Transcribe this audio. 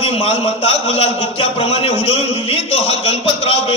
मालमत्ता गुलाल बुक्क्याप्रमाणे उधळून दिली तो हा गणपतराव.